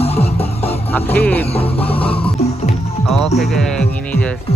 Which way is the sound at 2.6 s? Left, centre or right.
Left.